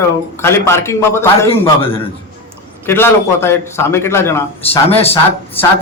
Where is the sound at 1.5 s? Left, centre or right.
Left.